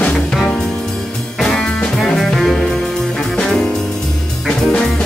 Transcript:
(no speech)